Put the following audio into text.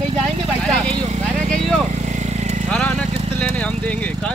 जाएंगे भाई साहब। घरे गई हो, घर आना किस्त लेने हम देंगे।